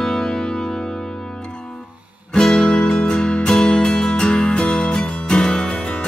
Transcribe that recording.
(no speech)